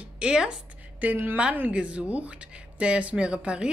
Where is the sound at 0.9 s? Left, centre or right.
Right.